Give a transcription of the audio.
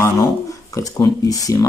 Panneau كتكون UC.